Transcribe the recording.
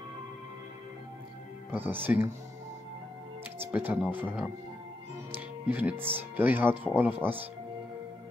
But I think it's better now for her. Even it's very hard for all of us.